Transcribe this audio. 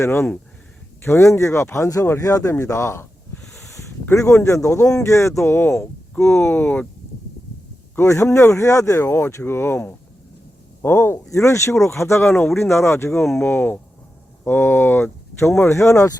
는 경영계가 반성을 해야 됩니다. 그리고 이제 노동계도 그 협력을 해야 돼요, 지금. 이런 식으로 가다가는 우리나라 지금 뭐, 정말 헤어날 수